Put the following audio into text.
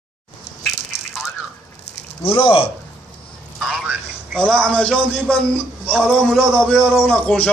Murat. Abi. Ala Ahmetcan değil, ben ara Murat abi ara, ona konuşalım.